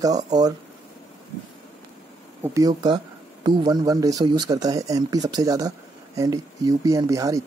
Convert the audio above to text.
का और उपयोग का 2-1-1 रेशो यूज़ करता है। MP सबसे ज़्यादा and UP and Bihar.